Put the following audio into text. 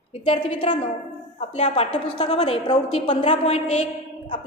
विद्यार्थी मित्रांनो, आपल्या पाठ्यपुस्तकामध्ये प्रवृत्ती 15.1.